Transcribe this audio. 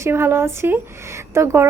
ভালো আছি। তো গরম।